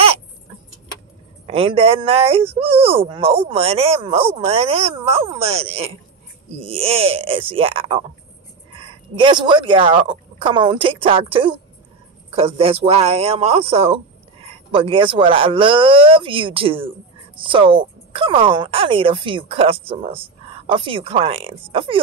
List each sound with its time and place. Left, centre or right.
1.5 s speech: right